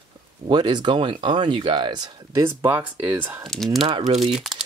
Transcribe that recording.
What is going on, you guys? This box is not really